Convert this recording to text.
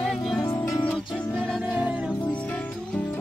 De noches veraneras fuiste tú.